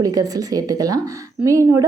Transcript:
புளிக்கரைசல் சேர்த்துக்கலாம். மீனோட